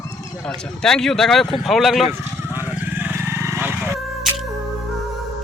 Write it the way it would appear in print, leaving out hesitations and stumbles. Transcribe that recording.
আচ্ছা, thank you, দেখা হয়ে খুব ভালো লাগলো।